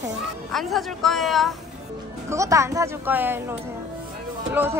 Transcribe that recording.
안 사줄 거예요. 그것도 안 사줄 거예요. 일로 오세요. 일로 오세요.